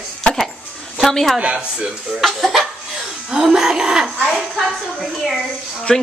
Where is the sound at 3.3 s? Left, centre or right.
Centre.